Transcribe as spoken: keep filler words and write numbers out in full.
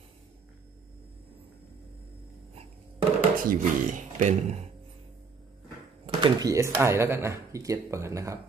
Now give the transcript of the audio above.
ที วี เป็น ก็เป็น พี เอส ไอ แล้วกันนะขี้เกียจเปิดนะครับ